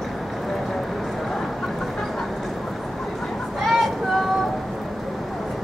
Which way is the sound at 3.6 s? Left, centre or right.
Centre.